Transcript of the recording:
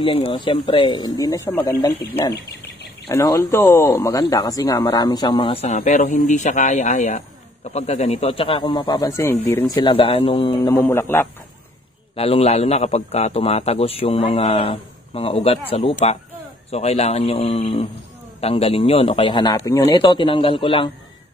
Nyo, siyempre, hindi na siya magandang tignan. Ano, although maganda kasi nga marami siyang mga sanga, pero hindi siya kaya-aya kapag ganito. At saka kung mapapansin, hindi rin sila gaanong namumulaklak. Lalong-lalo na kapag tumatagos yung mga ugat sa lupa. So kailangan yung tanggalin yon o kaya hanapin yon. Ito, tinanggal ko lang.